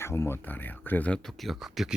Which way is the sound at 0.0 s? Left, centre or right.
Left.